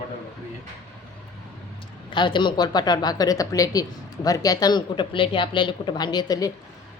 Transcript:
काय होते मग पोलपाटावर भाकर येतं, प्लेटी भरक्या येतात, कुठं प्लेटी आपल्याला, कुठं भांडी येतले.